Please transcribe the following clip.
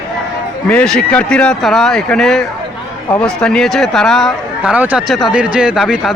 মেয়ে শিক্ষার্থীরা তারা এখানে অবস্থান নিয়েছে, তারাও চাচ্ছে তাদের যে দাবি।